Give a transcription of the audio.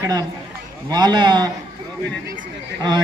ఇక్కడ వాళ్ళ.